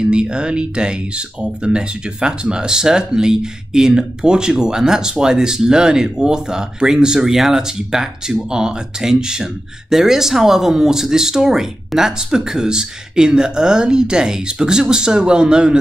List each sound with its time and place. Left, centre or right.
0.0 s speech: right